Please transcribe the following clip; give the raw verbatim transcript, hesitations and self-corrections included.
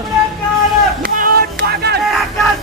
Mohun Bagan.